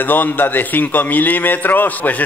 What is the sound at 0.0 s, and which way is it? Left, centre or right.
A man's voice, left.